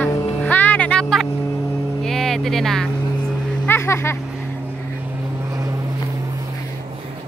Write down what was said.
Ha, dak dapat. Ye, itu dia nah.